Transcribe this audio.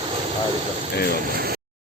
Harika. Eyvallah.